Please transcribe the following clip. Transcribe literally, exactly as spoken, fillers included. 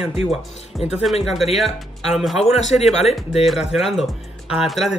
antigua. Entonces me encantaría, a lo mejor hago una serie, ¿vale? De reaccionando a tracks de